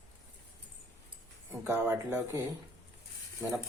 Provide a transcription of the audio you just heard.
ఇంకా వాటిలోకి మినప.